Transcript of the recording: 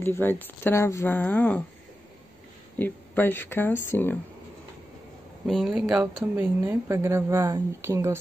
Ele vai destravar, ó, e vai ficar assim, ó. Bem legal também, né? Pra gravar, quem gosta.